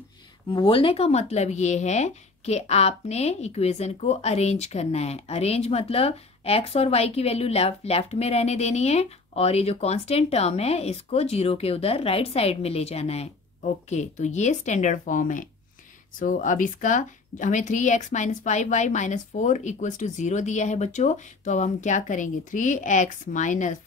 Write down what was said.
बोलने का मतलब ये है कि आपने इक्वेशन को अरेंज करना है। अरेंज मतलब x और y की वैल्यू लेफ्ट में रहने देनी है और ये जो कांस्टेंट टर्म है इसको जीरो के उधर राइट साइड में ले जाना है। ओके, तो ये स्टैंडर्ड फॉर्म है। सो अब इसका हमें 3x minus 5y minus 4 equals to 0 दिया है बच्चों। तो अब हम क्या करेंगे, 3x minus